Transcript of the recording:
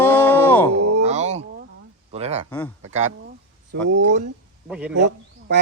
เอา ตัวไหนล่ะ ประกาศ 0 บ่เห็นแล้ว 6